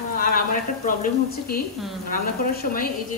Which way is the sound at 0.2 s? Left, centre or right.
Left.